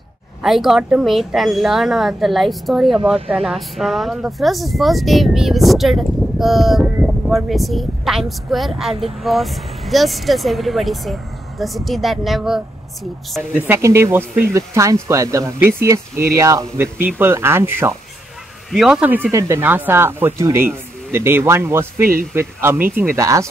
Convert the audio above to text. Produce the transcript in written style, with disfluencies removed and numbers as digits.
I got to meet and learn the life story about an astronaut. On the first day we visited what we say Times Square, and it was just as everybody say, the city that never sleeps. The second day was filled with Times Square, the busiest area with people and shops. We also visited the NASA for 2 days. The day one was filled with a meeting with the